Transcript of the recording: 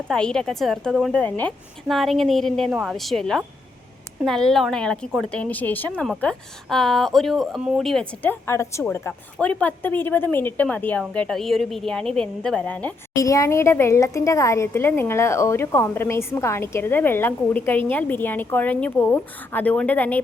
തൈരൊക്കെ ചേർത്തത് കൊണ്ട് തന്നെ നാരങ്ങ നീരിന്റെ ഒന്നും ആവശ്യമില്ല. നല്ലോണം ഇളക്കി കൊടുത്തതിന് ശേഷം നമുക്ക് ഒരു മൂടി വെച്ചിട്ട് അടച്ചു കൊടുക്കാം. ഒരു 10-20 മിനിറ്റ് മതിയാവും കേട്ടോ ഈ ഒരു ബിരിയാണി വെന്ത് വരാൻ. ബിരിയാണിയുടെ വെള്ളത്തിന്റെ കാര്യത്തിൽ നിങ്ങൾ ഒരു കോംപ്രമൈസും കാണിക്കരുത്. വെള്ളം കൂടിക്കഴിഞ്ഞാൽ ബിരിയാണി കുഴഞ്ഞു പോവും. അതുകൊണ്ട് തന്നെ.